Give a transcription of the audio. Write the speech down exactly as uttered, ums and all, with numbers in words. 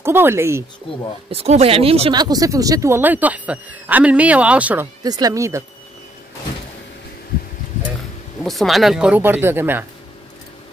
سكوبا ولا إيه؟ سكوبا. سكوبا يعني يمشي معاكم صيفي وشتوي، والله تحفة. عامل مية وعشرة. تسلم إيدك. بصوا معانا الكارو برضو يا جماعة.